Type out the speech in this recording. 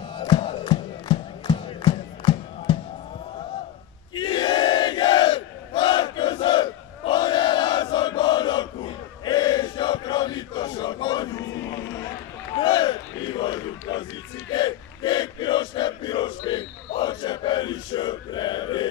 Kiégett fák között panelházakban lakunk, és gyakran ittasak vagyunk. Mert mi vagyunk az icikék, kék, piros, nem piros, kék, a csepeli söpredék.